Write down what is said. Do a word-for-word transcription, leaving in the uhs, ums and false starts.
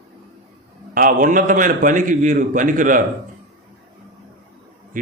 ఆ ఉన్నతమైన పనికి వీరు పనికిరారు.